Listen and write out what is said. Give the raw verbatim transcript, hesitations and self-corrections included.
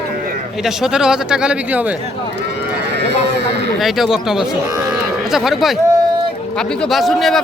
এটা সতেরো হাজার টাকা হলে বিক্রি হবে। এইটাও বকনা বাছুর। আচ্ছা ফারুক ভাই, আপনি তো বাছুর নিয়ে।